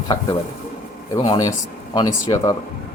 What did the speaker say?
থাকতে পারে এবং অনিশ্চয়তা।